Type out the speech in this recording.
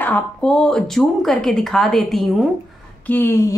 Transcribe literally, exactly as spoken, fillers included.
आपको जूम करके दिखा देती हूँ कि।